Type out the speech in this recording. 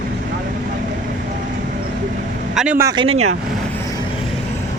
Ano yung makina niya?